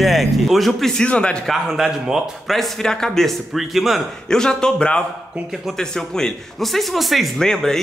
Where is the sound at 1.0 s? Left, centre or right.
Centre.